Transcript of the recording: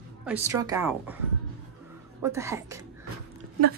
I struck out. What the heck? Nothing.